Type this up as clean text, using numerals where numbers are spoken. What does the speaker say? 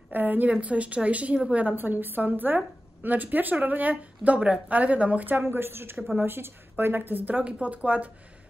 Nie wiem, co jeszcze, jeszcze się nie wypowiadam, co o nim sądzę. Znaczy, pierwsze wrażenie dobre, ale wiadomo, chciałabym go jeszcze troszeczkę ponosić, bo jednak to jest drogi podkład.